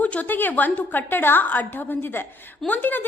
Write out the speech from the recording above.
ಜೊತೆಗೆ ಒಂದು ಕಟ್ಟಡ ಅಡ್ಡ ಬಂದಿದೆ. ಮುಂದಿನ.